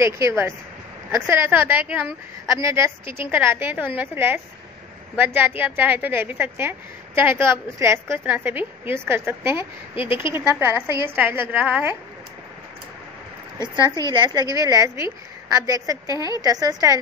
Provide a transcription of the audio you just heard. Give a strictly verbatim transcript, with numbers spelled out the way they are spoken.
देखिए बस, अक्सर ऐसा होता है कि हम अपने ड्रेस स्टिचिंग कराते हैं तो उनमें से लेस बच जाती है। आप चाहे तो ले भी सकते हैं, चाहे तो आप उस लेस को इस तरह से भी यूज़ कर सकते हैं। ये देखिए कितना प्यारा सा ये स्टाइल लग रहा है। इस तरह से ये लेस लगी हुई है, लेस भी आप देख सकते हैं टसल स्टाइल।